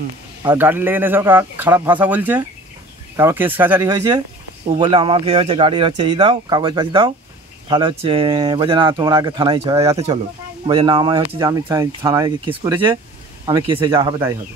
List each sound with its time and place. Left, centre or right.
0.4 s speech: centre